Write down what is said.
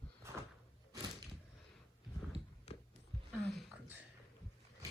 Ah, det er godt.